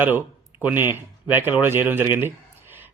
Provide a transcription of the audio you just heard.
కొన్ని వ్యాఖ్యలు కూడా చేయడం జరిగింది.